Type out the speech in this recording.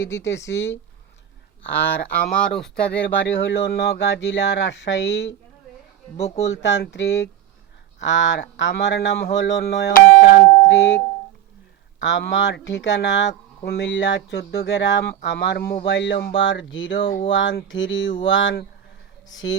দিতেছি। আর আমার উস্তাদের বাড়ি হলো নওগাঁ জেলা, রাজশাহী, বকুল তান্ত্রিক। আর আমার নাম হলো নয়ন তান্ত্রিক। আমার ঠিকানা কুমিল্লা 14 গ্রাম। আমার মোবাইল নম্বর 01316।